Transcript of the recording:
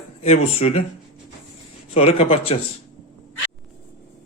Ev usulü. Sonra kapatacağız.